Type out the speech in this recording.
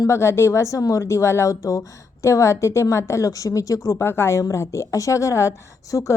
बघा, देवासमोर दिवा लावतो तेव्हा तेथे माता लक्ष्मीची कृपा कायम राहते. अशा घरात सुख.